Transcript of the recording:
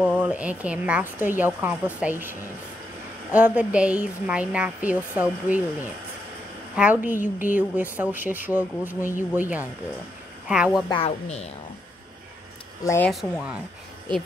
And can master your conversations. Other days might not feel so brilliant. How do you deal with social struggles when you were younger? How about now? Last one. If